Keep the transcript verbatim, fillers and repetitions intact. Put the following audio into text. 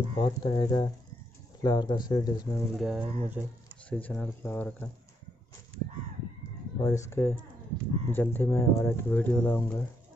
बहुत तरह का फ्लावर का सीड इसमें मिल गया है मुझे, सीजनल फ्लावर का। और इसके जल्दी मैं और एक वीडियो लाऊंगा।